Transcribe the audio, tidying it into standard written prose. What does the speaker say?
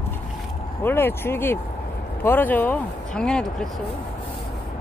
원래 줄기 벌어져. 작년에도 그랬어.